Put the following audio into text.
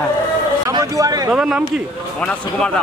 দাদার নাম কি? আমার নাম সুকুমার দাস।